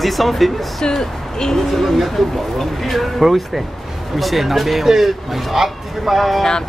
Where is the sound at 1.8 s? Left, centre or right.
Centre.